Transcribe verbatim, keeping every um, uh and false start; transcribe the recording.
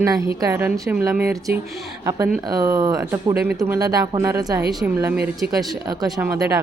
नाही, कारण शिमला मिरची आपण आता पुढे मी तुम्हाला दाखवणारच आहे शिमला मिरची कश कशामध्ये टाक.